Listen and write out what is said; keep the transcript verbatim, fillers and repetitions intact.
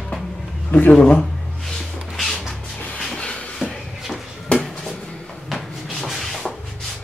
Look here, Mama.